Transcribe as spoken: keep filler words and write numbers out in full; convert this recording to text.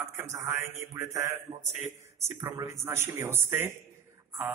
Krátkém zahájení budete moci si promluvit s našimi hosty. A